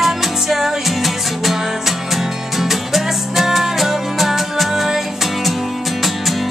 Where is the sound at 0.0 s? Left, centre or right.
Centre.